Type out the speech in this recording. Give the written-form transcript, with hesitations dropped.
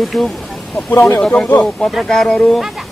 YouTube पुऱ्याउने हो। तपाईँको पत्रकारहरू।